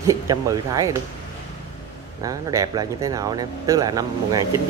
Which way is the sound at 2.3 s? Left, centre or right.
Centre.